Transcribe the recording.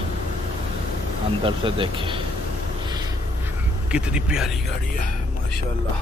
अंदर से देखें कितनी प्यारी गाड़ी है माशाल्लाह।